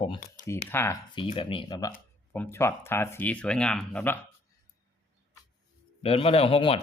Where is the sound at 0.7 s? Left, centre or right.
Centre.